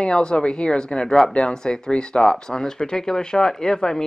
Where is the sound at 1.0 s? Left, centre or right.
Centre.